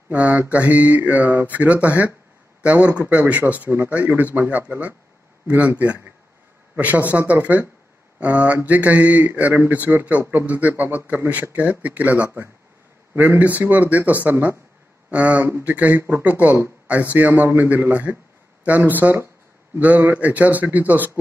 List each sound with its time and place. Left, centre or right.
0.1 s speech: right
16.0 s speech: right
16.3 s speech: right
20.2 s speech: right